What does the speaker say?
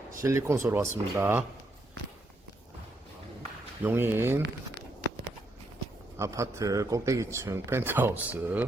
실리콘소로 왔습니다. 용인 아파트 꼭대기층 펜트하우스.